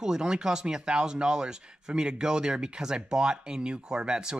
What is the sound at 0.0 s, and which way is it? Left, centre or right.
Speech, centre.